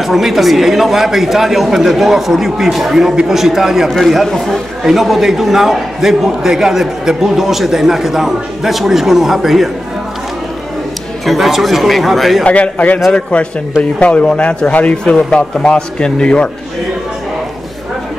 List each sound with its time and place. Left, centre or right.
0.0 s a man's voice: centre
11.2 s speech: centre
12.4 s a man's voice: left